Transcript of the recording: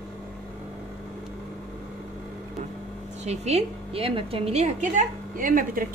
شايفين؟ يا اما بتعمليها كده يا اما بتركبي.